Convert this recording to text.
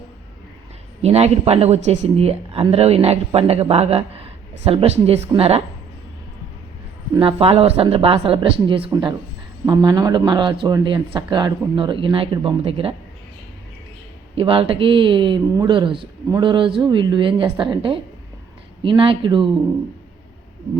వినాయకుడి పండుగ వచ్చేసింది. అందరూ వినాయకుడి పండుగ బాగా సెలబ్రేషన్ చేసుకున్నారా? నా ఫాలోవర్స్ అందరూ బాగా సెలబ్రేషన్ చేసుకుంటారు. మా మనవడు మనవాళ్ళు చూడండి ఎంత చక్కగా ఆడుకుంటున్నారు వినాయకుడి బొమ్మ దగ్గర. ఇవాళకి మూడో రోజు వీళ్ళు ఏం చేస్తారంటే వినాయకుడు.